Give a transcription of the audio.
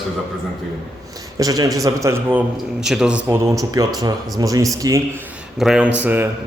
Zaprezentujemy. Jeszcze chciałem się zapytać, bo dzisiaj do zespołu dołączył Piotr Zmorzyński, grający